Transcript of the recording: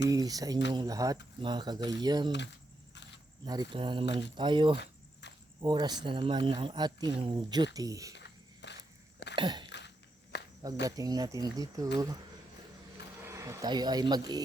Sa inyong lahat, mga kagayam. Narito na naman tayo. Oras na naman ng ating duty. Pagdating natin dito, tayo ay mag